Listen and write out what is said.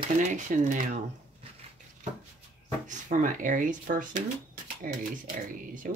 Connection now. It's for my Aries person. Aries, Aries.